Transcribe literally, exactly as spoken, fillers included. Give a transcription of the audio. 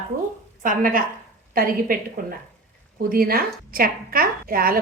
సన్నగా తరిగి పెట్టుకున్న పుదీనా, చెక్క, యాల.